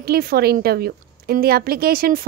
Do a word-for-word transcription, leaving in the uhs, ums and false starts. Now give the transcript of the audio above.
For interview. In the application.